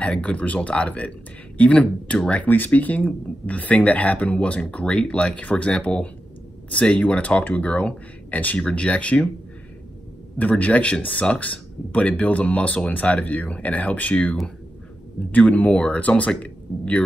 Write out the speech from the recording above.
Had a good result out of it. Even if directly speaking, the thing that happened wasn't great. Like, for example, say you want to talk to a girl and she rejects you. The rejection sucks, but it builds a muscle inside of you and it helps you do it more. It's almost like you're